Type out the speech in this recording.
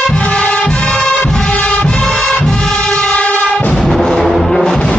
(no speech)